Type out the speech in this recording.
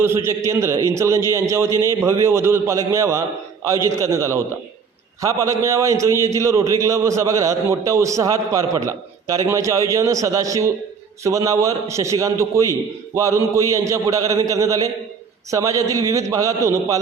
सूचक केंद्र इचलकरंजी यांच्या वतीने भव्य वधूवर पालक मेळावा आयोजित करण्यात आला होता. हा पालक मेळावा इचलकरंजी येथील रोटरी क्लब सभागृहात मोठ्या उत्साहात पार पडला. कार्यक्रमाचे आयोजन सदाशिव सुवर्णावर, शशिकांत कोळी व अरुण कोळी यांच्या पुढाकाराने करण्यात आले. समाजातील विविध भागातून पालक.